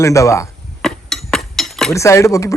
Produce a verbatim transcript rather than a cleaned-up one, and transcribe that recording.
ഉണ്ടാവാ. ഒരു സൈഡ് പൊക്കി.